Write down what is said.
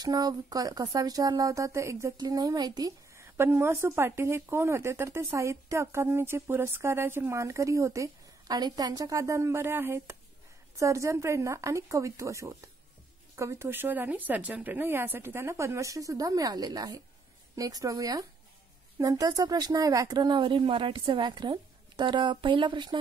प्रश्न कसा विचारला होता ते एक्झॅक्टली नाही माहिती, पण म. सु. पाटील हे कोण होते? तर ते साहित्य अकादमीचे पुरस्काराचे मानकरी होते आणि त्यांच्या कादंबऱ्या आहेत सर्जन प्रेरणा आणि कवित्व शोध. कवित्व शोध आणि सर्जन प्रेरणा यासाठी त्यांना पद्मश्री सुद्धा मिळालेला आहे. नेक्स्ट बघूया. नंतरचा प्रश्न आहे व्याकरणावरील, मराठीचं व्याकरण. तर पहिला प्रश्न.